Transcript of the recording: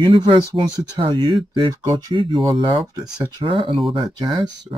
Universe wants to tell you they've got you, you are loved, etc., and all that jazz.